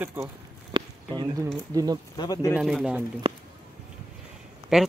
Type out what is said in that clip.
Ko. Parang doon na, doon na Dapat diretso lang siya. Landing. Pero